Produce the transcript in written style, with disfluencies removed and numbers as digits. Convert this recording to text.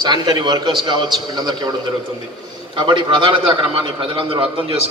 Sanitary workers కావచ్చు, వీళ్ళందరికీ ఇవ్వడం జరుగుతుంది. కాబట్టి ప్రాధాన్యత క్రమాన్ని ప్రజలందరూ అర్థం చేసుకుని.